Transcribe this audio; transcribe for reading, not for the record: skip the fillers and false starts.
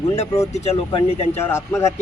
गुंड प्रवृत्तीच्या लोकांनी त्यांच्यावर आत्मघाती.